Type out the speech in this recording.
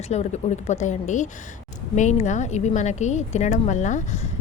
ఉడికిపోతాయండి. మెయిన్గా ఇవి మనకి తినడం వల్ల.